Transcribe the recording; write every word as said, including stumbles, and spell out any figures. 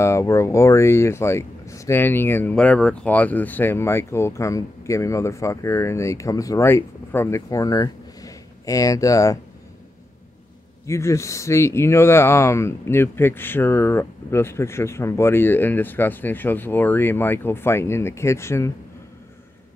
Uh, where Lori is like standing in whatever closet saying, "Michael, come get me, motherfucker," and then he comes right from the corner, and uh, you just see, you know that um new picture, those pictures from Bloody and Disgusting shows Lori and Michael fighting in the kitchen.